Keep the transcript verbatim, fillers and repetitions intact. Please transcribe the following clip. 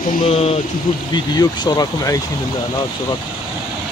راكم تشوفوا في الفيديو كيش راكم عايشين هنا، كيش راكم.